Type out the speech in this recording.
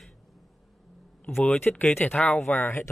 Với thiết kế thể thao và hệ thống.